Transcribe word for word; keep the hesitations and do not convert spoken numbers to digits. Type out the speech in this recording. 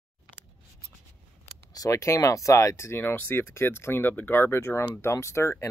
So I came outside to, you know, see if the kids cleaned up the garbage around the dumpster, and